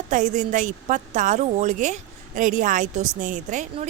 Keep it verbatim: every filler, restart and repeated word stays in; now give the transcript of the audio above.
ಇಪ್ಪತ್ತೈದರಿಂದ ಇಪ್ಪತ್ತಾರು ಹೋಳಿಗೆ ರೆಡಿ ಆಯಿತು ಸ್ನೇಹಿತರೆ. ನೋಡಿ.